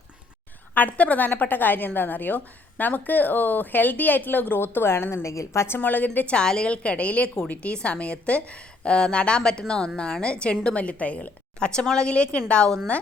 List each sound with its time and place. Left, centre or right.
0.7 s a woman's voice: left
5.1 s a woman's voice: left
5.8 s a woman's voice: left
6.2 s a woman's voice: centre
11.6 s speech: centre